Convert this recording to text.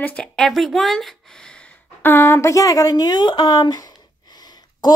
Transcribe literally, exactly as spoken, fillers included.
To everyone. Um, but yeah, I got a new um.